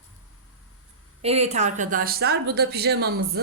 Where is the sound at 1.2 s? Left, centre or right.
Centre.